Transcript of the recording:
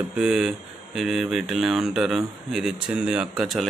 చెప్పి వీటిని ఏమంటారు, ఇది ఇచ్చింది అక్క చలి.